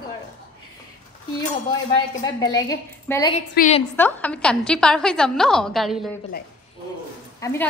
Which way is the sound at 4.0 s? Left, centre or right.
Centre.